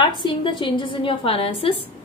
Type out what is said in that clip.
Start seeing the changes in your finances.